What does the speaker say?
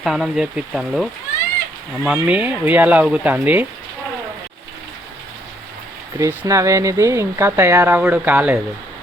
స్నానం చేపిస్తాను. మమ్మీ ఉయ్యాల ఊగుతుంది. కృష్ణవేణిది ఇంకా తయారవ్వడు కాలేదు.